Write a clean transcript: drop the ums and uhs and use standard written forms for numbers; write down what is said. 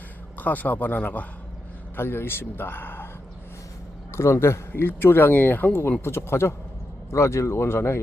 카사 바나나가 달려 있습니다. 그런데 일조량이 한국은 부족하죠. 브라질 원산에.